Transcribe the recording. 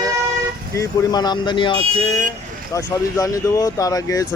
কি পরিমাণ আমদানি আছে তা সবই জানিয়ে দেবো। তার আগে।